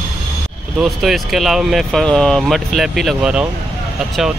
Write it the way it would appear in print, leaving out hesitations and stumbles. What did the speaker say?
तो दोस्तों इसके अलावा मैं मड फ्लैप भी लगवा रहा हूँ, अच्छा होता।